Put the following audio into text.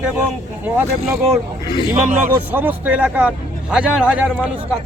এবং মহাদেবনগর, ইমামনগর সমস্ত এলাকার হাজার হাজার মানুষ।